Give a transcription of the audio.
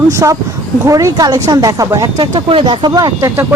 সব ঘড়ির কালেকশন দেখাবো, একটা একটা করে দেখাবো, একটা একটা করে।